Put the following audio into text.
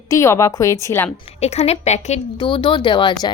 সত্যিই অবাক হয়েছিলাম। এখানে প্যাকেট দুধও দেওয়া যায়।